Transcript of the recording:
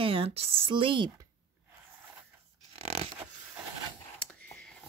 Can't sleep.